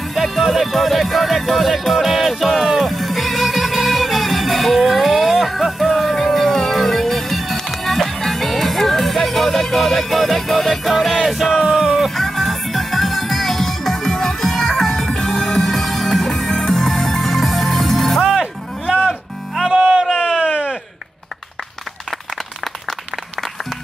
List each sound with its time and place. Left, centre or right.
0.1 s music: centre
12.0 s music: centre
18.2 s music: centre
19.0 s music: centre
19.8 s a sound: right